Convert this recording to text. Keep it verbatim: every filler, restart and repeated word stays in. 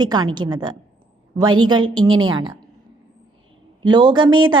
കാണിക്കുന്നത്. വരികൾ ഇങ്ങനെയാണ്: ലോകമേ.